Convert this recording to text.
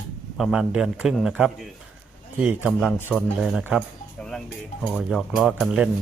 ประมาณเดือนครึ่งนะครับ ที่กำลังซนเลยนะครับ กำลังดื้อ โอ้หยอกล้อกันเล่น